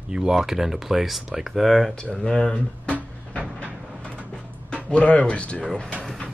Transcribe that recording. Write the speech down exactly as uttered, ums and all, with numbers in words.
You lock it into place like that, and then what I always do